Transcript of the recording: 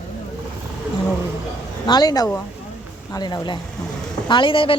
400 രൂപ. നാളെ ഉണ്ടാവുമോ? നാളെ ഉണ്ടാവും അല്ലേ? നാളെ ഇതേ.